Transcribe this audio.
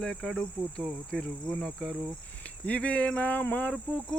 కడుపుతో తిరుగునొకరు. ఇవే నా మార్పుకు.